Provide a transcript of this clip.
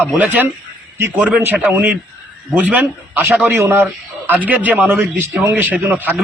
বলেছেন, কি করবেন সেটা উনি বুঝবেন। আশা করি ওনার আজকের যে মানবিক দৃষ্টিভঙ্গি সেজন্য থাকবে।